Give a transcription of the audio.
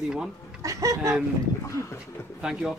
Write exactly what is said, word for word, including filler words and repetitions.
One. Um, thank you all.